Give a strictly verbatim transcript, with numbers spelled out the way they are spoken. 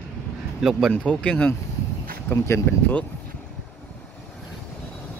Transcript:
Lục Bình Phú Kiến Hưng, công trình Bình Phước.